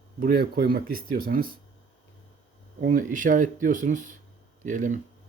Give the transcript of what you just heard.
Buraya koymak istiyorsanız onu işaretliyorsunuz. Diyelim.